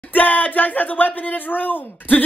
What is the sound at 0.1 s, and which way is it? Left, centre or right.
A man's voice, left.